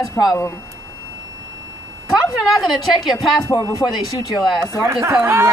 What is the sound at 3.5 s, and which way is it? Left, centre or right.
Speech, left.